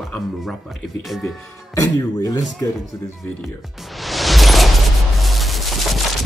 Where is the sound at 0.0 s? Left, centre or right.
Centre.